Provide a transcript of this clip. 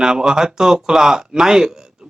না, হয়তো খোলা নাই।